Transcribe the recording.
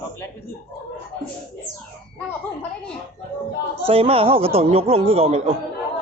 ใส่มาเฮาก็ต้องยกลงคือเก่าแม่นโอ้